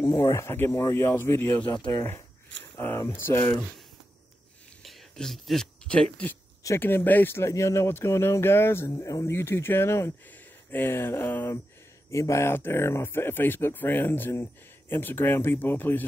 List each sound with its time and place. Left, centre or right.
0.0 s speech: left
3.1 s speech: left
4.8 s a sound: centre
6.8 s speech: left
9.3 s speech: left
10.3 s speech: left
12.1 s speech: left